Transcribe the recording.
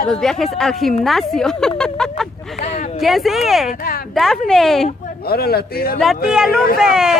Los viajes al gimnasio. ¿Quién sigue? Dafne. Ahora la tía La tía Lupe.